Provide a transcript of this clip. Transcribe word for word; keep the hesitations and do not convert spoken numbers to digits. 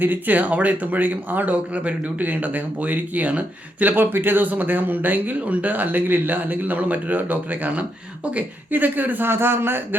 തിരിച്ച് അവിടെ എത്തുമ്പോഴേക്കും ആ ഡോക്ടറുടെ പേര് ഡ്യൂട്ടി കഴിഞ്ഞിട്ട് അദ്ദേഹം പോയിരിക്കുകയാണ്. ചിലപ്പോൾ പിറ്റേ ദിവസം അദ്ദേഹം ഉണ്ടെങ്കിൽ ഉണ്ട്, അല്ലെങ്കിൽ ഇല്ല, അല്ലെങ്കിൽ നമ്മൾ മറ്റൊരു ഡോക്ടറെ കാണണം. ഓക്കെ, ഇതൊക്കെ ഒരു സാധാരണ.